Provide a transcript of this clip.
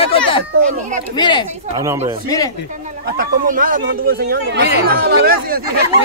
Mire. Ah, no, hombre. Mire. Hasta como nada nos anduvo enseñando. Mire. Nada a la vez y así.